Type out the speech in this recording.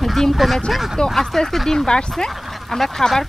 ডিম কমেছে। তো আস্তে আস্তে ডিম বাড়ছে। আমরা খাবার